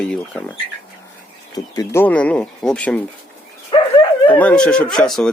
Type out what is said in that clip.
Поїлками. Тут піддони, ну, в общем, поменше, щоб часу.